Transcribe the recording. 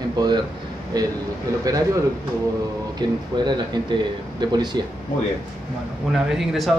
En poder el operario o quien fuera el agente de policía. Muy bien. Bueno, una vez ingresado